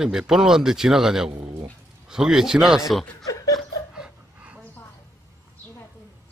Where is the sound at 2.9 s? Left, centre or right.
Centre.